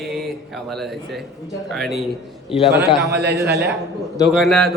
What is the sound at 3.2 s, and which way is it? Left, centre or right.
Speech, right.